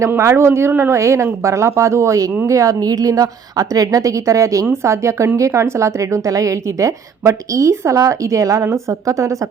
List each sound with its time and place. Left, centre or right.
0.2 s a woman's voice: right